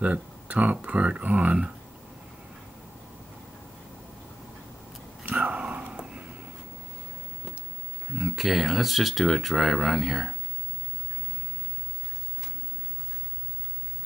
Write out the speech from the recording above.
That top part on. Okay, let's just do a dry run here.